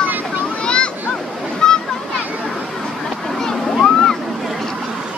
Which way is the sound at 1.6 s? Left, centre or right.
Centre.